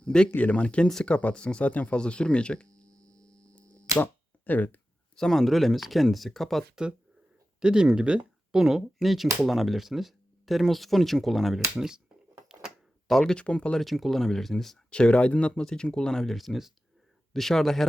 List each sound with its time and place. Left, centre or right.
0.0 s a sound: centre
0.3 s speech: centre
2.8 s sine wave: right
4.0 s a sound: left
5.1 s speech: centre
7.6 s speech: centre
11.8 s speech: centre
13.1 s speech: centre
13.7 s speech: centre
14.8 s speech: centre